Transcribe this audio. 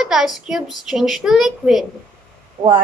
The ice cubes change to liquid? Why?